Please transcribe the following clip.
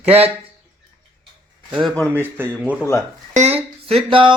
Catch. હવે પણ miss થઈ ગયું. મોટું લાગ. Sit down.